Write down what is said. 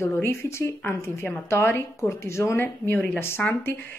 Dolorifici, antinfiammatori, cortisone, miorilassanti.